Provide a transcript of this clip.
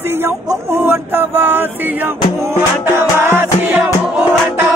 అంటవా సీఎం.